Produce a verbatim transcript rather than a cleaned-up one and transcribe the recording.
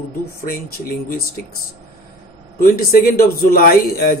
Urdu, French, linguistics. Twenty second of July.